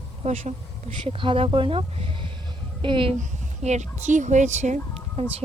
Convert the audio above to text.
বসো, বসে খাওয়া দাওয়া করে নাও। এই এর কী হয়েছে আজকে?